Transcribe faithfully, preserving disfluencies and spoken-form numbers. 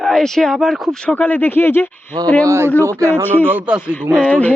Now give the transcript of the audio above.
এসে আবার খুব সকালে দেখি এই যে রেমবুর লুক পেয়েছি।